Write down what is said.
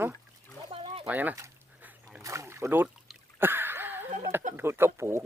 ปลายังนะ ปลาดูด ดูดกระปู